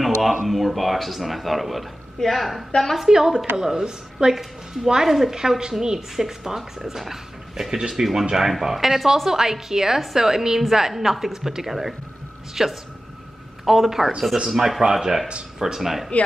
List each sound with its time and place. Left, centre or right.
0.0 s a sound: centre
0.5 s speech: centre
2.1 s a woman's voice: centre
3.1 s a woman's voice: centre